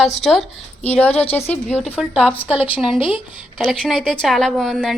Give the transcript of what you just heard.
Store. ఈరోజు వచ్చేసి beautiful tops collection అండి. కలెక్షన్ అయితే చాలా బాగుందండి.